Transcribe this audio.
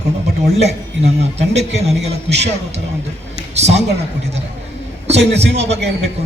But ಒಳ್ಳೆ ಈ ನನ್ನ ತಂಡಕ್ಕೆ ನನಗೆಲ್ಲ ಖುಷಿ ಆಗೋ ಥರ ಒಂದು ಸಾಂಗ್ಗಳನ್ನ ಕೊಟ್ಟಿದ್ದಾರೆ. ಸೊ ಇನ್ನು ಸಿನಿಮಾ ಬಗ್ಗೆ ಹೇಳಬೇಕು.